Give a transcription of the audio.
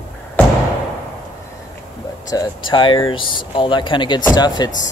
But tires, all that kind of good stuff. It's